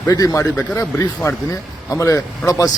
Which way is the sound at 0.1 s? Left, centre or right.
Left.